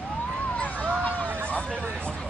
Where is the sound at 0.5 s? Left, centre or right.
Left.